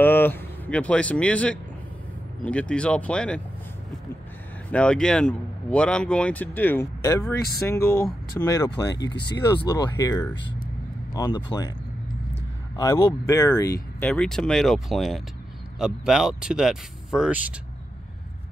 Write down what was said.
I'm gonna play some music and get these all planted. Now again, what I'm going to do, every single tomato plant, you can see those little hairs on the plant. I will bury every tomato plant about to that first